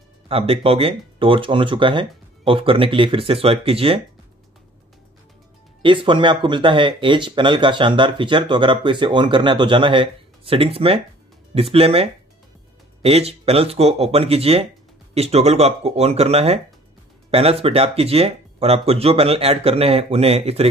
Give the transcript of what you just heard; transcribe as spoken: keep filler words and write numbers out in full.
आप देख पाओगे टॉर्च ऑन हो चुका है। ऑफ करने के लिए फिर से स्वाइप कीजिए। इस फोन में आपको मिलता है एज पैनल का शानदार फीचर। तो अगर आपको इसे ऑन करना है तो जाना है सेटिंग्स में, डिस्प्ले में, एज पैनल्स को ओपन कीजिए। इस टॉगल को आपको ऑन करना है। पैनल्स पे टैप कीजिए और आपको जो पैनल ऐड करने हैं उन्हें इस तरीके।